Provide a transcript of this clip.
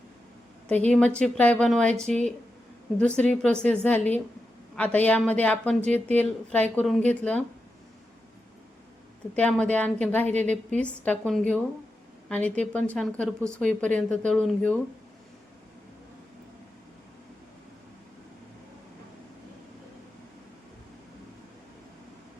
तर ही मच्छी फ्राय बनवायची दुसरी प्रोसेस झाली. आता यामध्ये आपण जे तेल फ्राय करून घेतलं तर त्यामध्ये आणखीन राहिलेले पीस टाकून घेऊ आणि ते पण छान खरपूस होईपर्यंत तळून घेऊ.